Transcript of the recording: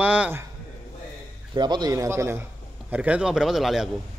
Berapa tuh ini harganya? Harganya cuma berapa tuh lali aku?